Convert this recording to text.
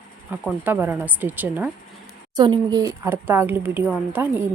ಹಾಕ್ಕೊಳ್ತಾ ಬರೋಣ ಸ್ಟಿಚ್ಚನ್ನು. ಸೊ ನಿಮಗೆ ಅರ್ಥ ಆಗಲಿ ವಿಡಿಯೋ ಅಂತ ಈ.